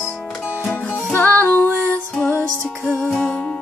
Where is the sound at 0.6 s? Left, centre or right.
Left.